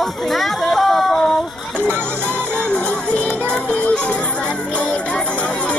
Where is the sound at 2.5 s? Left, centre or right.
Centre.